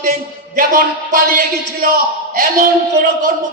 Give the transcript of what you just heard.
যেমন পালিয়ে গেছিল, এমন কোন কর্ম।